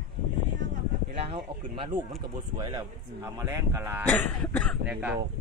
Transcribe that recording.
เวลาเฮาเอาขึ้นมาลูกมันก็บ่สวยแล้ว เอาแมลงก็หลาย แล้วก็ มีโรค